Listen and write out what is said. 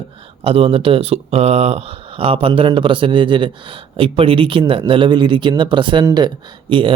അത് വന്നിട്ട് ആ 12% ഇപ്പോഴിരിക്കുന്ന നിലവിലിരിക്കുന്ന പ്രസൻറ്റ്.